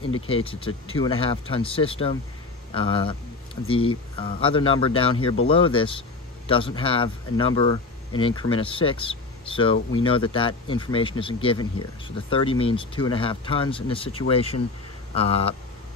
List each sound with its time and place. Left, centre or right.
0.5 s speech: left